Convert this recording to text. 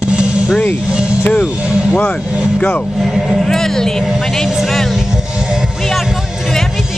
3, 2, 1, go. Rölli. My name is Rölli. We are going to do everything.